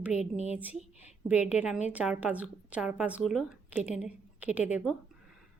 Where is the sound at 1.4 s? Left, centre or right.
Centre.